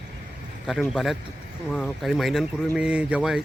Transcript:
कारण बऱ्याच काही महिन्यांपूर्वी मी जेव्हा